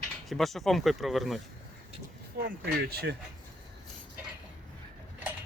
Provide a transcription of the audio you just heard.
Хіба що фомкою провернуть? Фомкою чи.